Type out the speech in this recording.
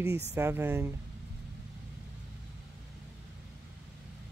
87.